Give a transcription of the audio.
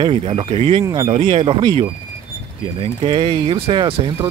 Mire, a los que viven a la orilla de los ríos, tienen que irse a centros.